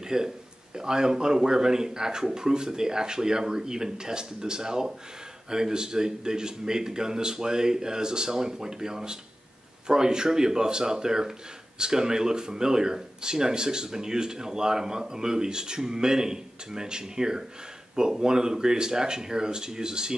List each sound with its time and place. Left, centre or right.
0.0 s speech: centre